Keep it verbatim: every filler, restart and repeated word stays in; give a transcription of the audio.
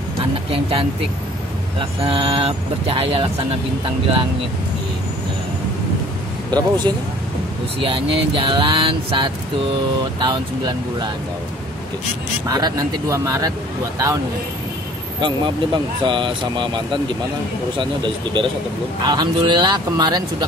Anak yang cantik, laksana, bercahaya laksana bintang di langit. Gitu. Berapa usianya? Usianya jalan satu tahun sembilan bulan. Tahun. Oke. Maret nanti dua Maret dua tahun ya. Bang, maaf nih Bang, sama mantan gimana urusannya, udah beres atau belum? Alhamdulillah kemarin sudah.